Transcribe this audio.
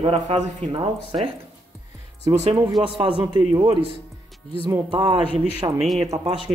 Agora a fase final, certo? Se você não viu as fases anteriores, desmontagem, lixamento, a parte que a